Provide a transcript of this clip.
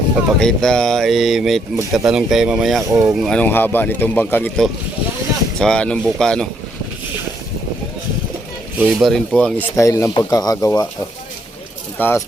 Papakita, eh, may magtatanong tayo mamaya kung anong haba nitong bangkang ito. Saka anong buka, ano. So iba rin po ang style ng pagkakagawa. Oh. Ang taas.